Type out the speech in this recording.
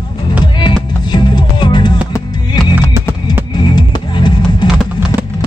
The blame that you poured on me.